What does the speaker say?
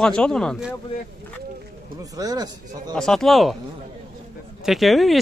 Канча болду мунун? Пулун сурай бересиз. А, сатылабы? Текеби?